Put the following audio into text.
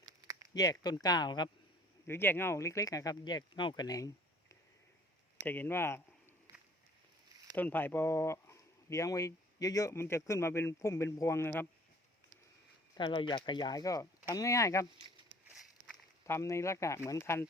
แยกต้นกล้าครับ หรือแยกเง่าเล็กๆนะครับ แยกเง่าแขนง จะเห็นว่า ต้นไผ่พอเลี้ยงไว้เยอะๆมันจะขึ้นมาเป็นพุ่มเป็นพวงนะครับ ถ้าเราอยากขยายก็ทำง่ายๆครับ ทำในลักษณะเหมือนคัน